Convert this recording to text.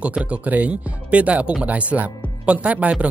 គគ្រឹកគគ្រេងពេលដែលឪពុកម្ដាយស្លាប់ ប៉ុន្តែបែរប្រ